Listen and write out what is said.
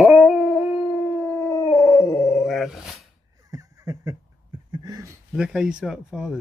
Look how you sort father.